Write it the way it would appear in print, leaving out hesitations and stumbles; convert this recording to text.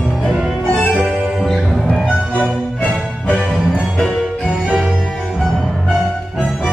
(no speech)